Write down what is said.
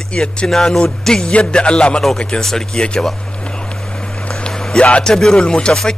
Iya tunano duk yadda Allah maɗaukakin sarki yake ba. Ya tabirul.